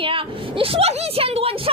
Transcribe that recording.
你说1000多，你上。